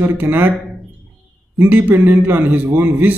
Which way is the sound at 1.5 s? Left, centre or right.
Right.